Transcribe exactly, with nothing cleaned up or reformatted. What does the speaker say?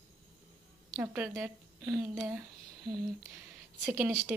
After that, the um, second step.